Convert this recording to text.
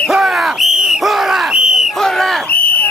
ほらほらほら。